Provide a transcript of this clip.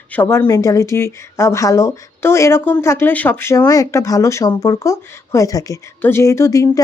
সবার মেন্টালিটি ভালো। তো এরকম থাকলে সবসময় একটা ভালো সম্পর্ক হয়ে থাকে। তো যেহেতু দিনটা।